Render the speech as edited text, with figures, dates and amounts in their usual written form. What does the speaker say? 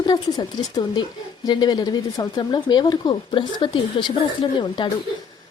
రాశిలో సంచరిస్తుంది. 2025 సంవత్సరంలో మే వరకు బృహస్పతి వృషభ రాశిలోనే ఉంటాడు.